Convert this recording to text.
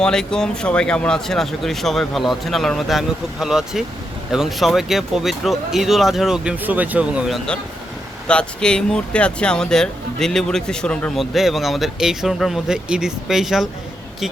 আলাইকুম, সবাই কেমন আছেন? আশা করি সবাই ভালো আছেন। আল্লাহর মধ্যে আমিও খুব ভালো আছি এবং সবাইকে পবিত্র ঈদ উল আজহার অগ্রিম শুভেচ্ছা এবং অভিনন্দন। তো আজকে এই মুহূর্তে আছে আমাদের দিল্লি বুটিক্সের শোরুমটার মধ্যে এবং আমাদের এই শোরুমটার মধ্যে ঈদ স্পেশাল কী।